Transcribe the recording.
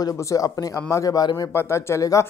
जब उसे अपनी अम्मा के बारे में पता चलेगा।